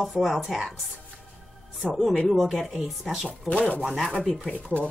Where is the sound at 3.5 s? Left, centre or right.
Left.